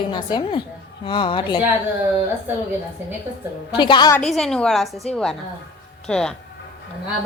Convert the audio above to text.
ના છે એમ ને? હા, એટલે ચાર અસ્તર વગેરે છે ને એક અસ્તર. ઠીક, આવા ડિઝાઇન વાળા છે સીવવાના. હા. છે. અને આ.